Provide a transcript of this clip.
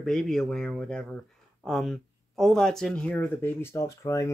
Baby away or whatever. All that's in here. The baby stops crying.